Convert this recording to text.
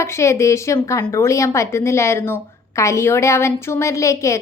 പക്ഷേ ദേഷ്യം കൺട്രോൾ ചെയ്യാൻ പറ്റുന്നില്ലായിരുന്നു. കലിയോടെ അവൻ ചുമരിലേക്ക്